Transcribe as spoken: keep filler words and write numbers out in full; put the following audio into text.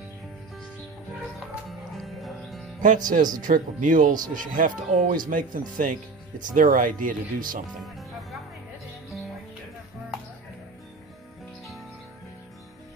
Pat says the trick with mules is you have to always make them think it's their idea to do something. I've got my head in.